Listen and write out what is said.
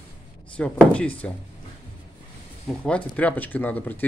Все, прочистил. Ну хватит, тряпочкой надо протереть.